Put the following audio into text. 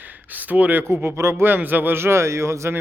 Створює купу проблем, заважає його за ним.